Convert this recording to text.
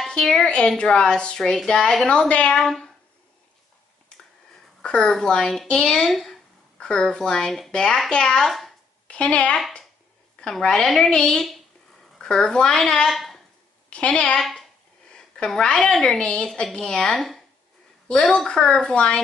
Here and draw a straight diagonal down, curved line in, curved line back out, connect, come right underneath, curved line up, connect, come right underneath again, little curved line.